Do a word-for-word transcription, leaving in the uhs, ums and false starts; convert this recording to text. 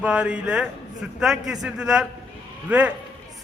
İtibariyle sütten kesildiler ve.